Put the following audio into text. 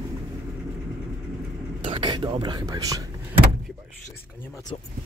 Tak, dobra, chyba już wszystko, nie ma co.